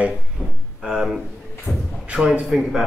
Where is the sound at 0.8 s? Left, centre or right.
Centre.